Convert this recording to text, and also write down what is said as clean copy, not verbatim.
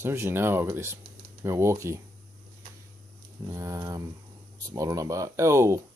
So as you know, I've got this Milwaukee, what's the model number?